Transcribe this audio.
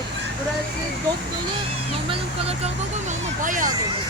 Burası dop dolu. Normalde bu kadar kalabalık olmuyor ama bayağı dolu.